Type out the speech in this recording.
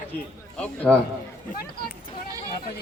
હા.